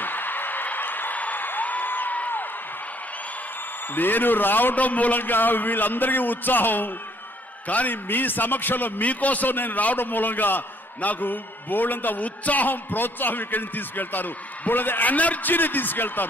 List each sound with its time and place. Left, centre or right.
0.0 s music: left
3.9 s a man's voice: left